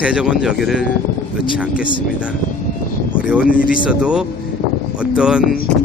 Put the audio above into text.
세종은 여기를 놓지 않겠습니다. 어려운 일이 있어도 어떤